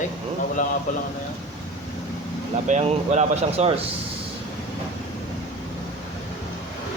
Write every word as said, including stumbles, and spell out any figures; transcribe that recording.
Hmm? Ah, wala nga palang ano yan. Wala pa yung, wala pa siyang source.